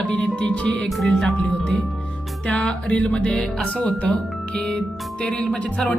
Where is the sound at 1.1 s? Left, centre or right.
Centre.